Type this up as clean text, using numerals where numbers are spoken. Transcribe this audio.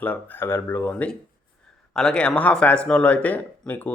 Colour అవైలబుల్గా ఉంది. అలాగే యమహా ఫ్యాసినోలో అయితే మీకు